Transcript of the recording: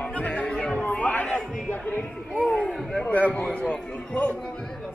Man, yo. Woo, that bad boy's off the hook.